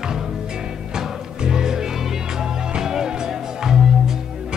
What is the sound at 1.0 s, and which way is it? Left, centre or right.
Music, centre.